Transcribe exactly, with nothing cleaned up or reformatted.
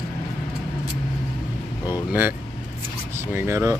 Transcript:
Holding that. Swing that up.